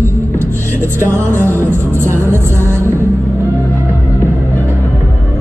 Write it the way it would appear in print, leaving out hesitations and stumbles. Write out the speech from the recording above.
It's gonna hurt from time to time.